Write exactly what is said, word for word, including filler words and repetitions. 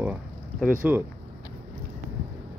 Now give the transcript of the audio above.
Cabeçudo.